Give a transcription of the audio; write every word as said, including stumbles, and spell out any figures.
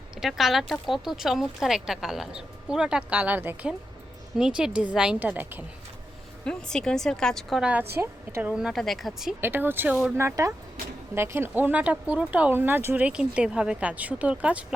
এটার কালারটা কত চমৎকার একটা কালার, পুরোটা কালার দেখেন, নিচের ডিজাইনটা দেখেন, হুম সিকোয়েন্সের কাজ করা আছে। এটার ওড়নাটা দেখাচ্ছি, এটা হচ্ছে ওড়নাটা দেখেন, ওড়নাটা পুরোটা ওড়না জুড়ে কিন্তু এভাবে কাজ, সুতোর কাজ।